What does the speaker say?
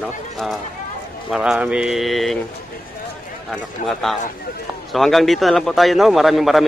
No? Maraming mga tao. So hanggang dito na lang po tayo, no. Maraming maraming